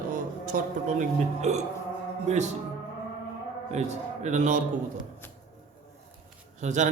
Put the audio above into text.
ও ছটপট অনেক বেশি। এই যে এটা নর কবুতর। যারা।